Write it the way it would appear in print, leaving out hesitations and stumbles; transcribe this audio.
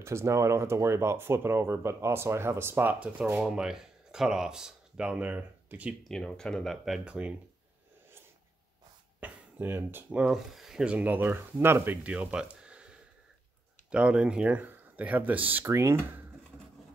Because now I don't have to worry about flipping over, but also I have a spot to throw all my cutoffs down there to keep, you know, kind of that bed clean. And, well, here's another, not a big deal, but down in here, they have this screen.